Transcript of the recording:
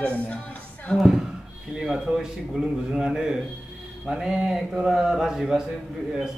जागोन। फिल्माथ' एसे गुलुं गुजुङानो, माने एक्टरा राजिबासो।